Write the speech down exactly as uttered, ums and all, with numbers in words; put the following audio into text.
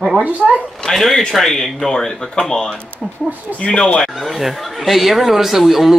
Wait, what'd you say? I know you're trying to ignore it, but come on. You know I. Yeah. Hey, you ever notice that we only